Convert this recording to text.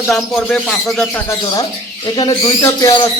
দাম পড়বে 5000 টাকা জোড়া। এখানে দুইটা পেয়ার আছে।